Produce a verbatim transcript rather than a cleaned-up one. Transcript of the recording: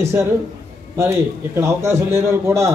చేశారు. మరి ఇక్కడ అవకాశం లేని వాళ్ళు కూడా.